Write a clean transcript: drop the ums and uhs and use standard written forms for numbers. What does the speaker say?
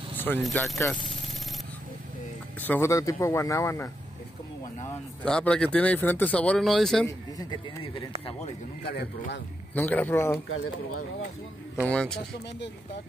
Son yacas. Son fruta tipo guanábana. Es como guanábana. Ah, pero que tiene diferentes sabores, ¿no dicen? Sí, dicen que tiene diferentes sabores. Yo nunca le he probado. ¿Nunca la he probado? Nunca le he probado. No manches.